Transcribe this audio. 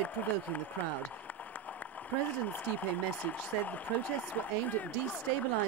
Provoking the crowd. President Stipe Mesic said the protests were aimed at destabilizing.